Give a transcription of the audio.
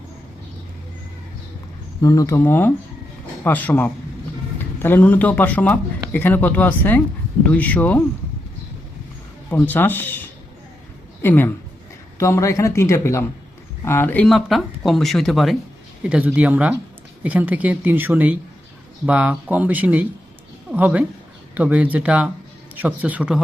ন্যূনতম পার্শ্বমাপ। তাহলে ন্যূনতম পার্শ্বমাপ এখানে কত আছে? 250 mm। তো আমরা এখানে তিনটা পেলাম। আর এই মাপটা কম বেশি হতে পারে। এটা যদি আমরা এখান থেকে 300 নেই বা কম বেশি নেই হবে, তবে যেটা সবচেয়ে ছোট।